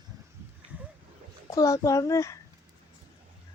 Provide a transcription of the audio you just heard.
Kulaklarını.